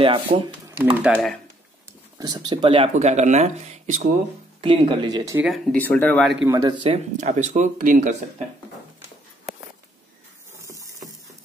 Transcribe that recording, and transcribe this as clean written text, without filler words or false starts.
आपको मिलता रहे। तो सबसे पहले आपको क्या करना है, इसको क्लीन कर लीजिए, ठीक है। डिसोल्डर वायर की मदद से आप इसको क्लीन कर सकते हैं।